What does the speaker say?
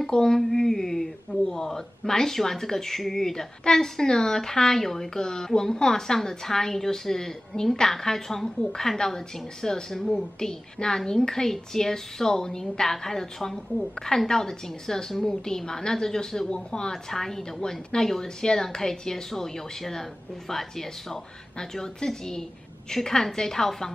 公寓我蛮喜欢这个区域的，但是呢，它有一个文化上的差异，就是您打开窗户看到的景色是墓地，那您可以接受您打开的窗户看到的景色是墓地吗？那这就是文化差异的问题。那有些人可以接受，有些人无法接受，那就自己去看这套房。